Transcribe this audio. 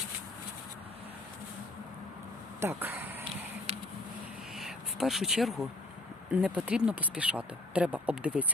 Так, в першу чергу не потрібно поспішати. Треба обдивитися.